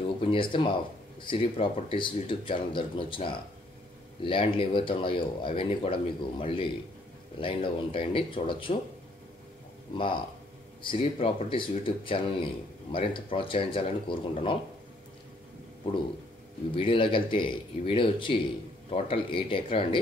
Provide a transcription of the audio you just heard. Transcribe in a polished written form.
Open చేస్తే మా సిరి properties YouTube channel తరపున వచ్చిన ల్యాండ్లు ఏవైతే ఉన్నాయో అవన్నీ కూడా మీకు మళ్ళీ లైన్లో ఉంటాయండి, చూడొచ్చు. మా సిరి ప్రాపర్టీస్ యూట్యూబ్ ఛానల్ని మరింత ప్రోత్సహించాలని కోరుకుంటున్నాం. ఇప్పుడు ఈ వీడియోలోకి వెళ్తే ఈ వీడియో వచ్చి టోటల్ 8 ఎకరా అండి.